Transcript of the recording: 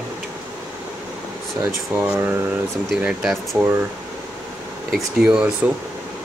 Search for something like tap for XDO or so.